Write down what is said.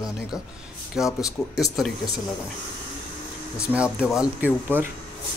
लगाने का कि आप इसको इस तरीके से लगाएं। इसमें आप दीवार के ऊपर।